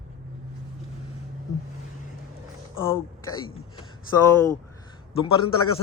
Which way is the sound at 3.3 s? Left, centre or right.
Centre.